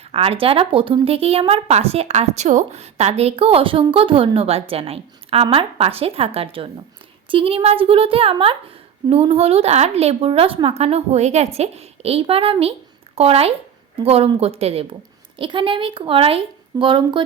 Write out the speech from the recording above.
আর যারা প্রথম থেকেই আমার পাশে আছো তাদেরকেও অসংখ্য ধন্যবাদ জানাই আমার পাশে থাকার জন্য। চিংড়ি মাছগুলোতে আমার নুন, হলুদ আর লেবুর রস মাখানো হয়ে গেছে। এইবার আমি কড়াই গরম করতে দেব। এখানে আমি কড়াই গরম।